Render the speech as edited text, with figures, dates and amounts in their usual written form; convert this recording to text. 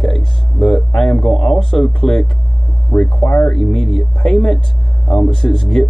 Case. But I am going to also click require immediate payment. Since Get